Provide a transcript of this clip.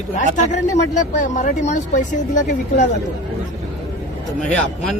राज ठाकरेंनी म्हटलं मराठी माणूस पैसे दिला की विकला जातो. तर मग हे अपमान.